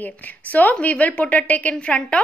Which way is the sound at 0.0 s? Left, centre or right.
Left.